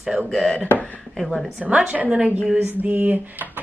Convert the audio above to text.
So good. I love it so much. And then I use the